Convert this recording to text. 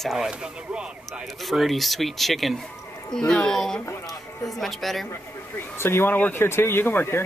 Salad. Fruity sweet chicken. No, this is much better. So do you want to work here too? You can work here.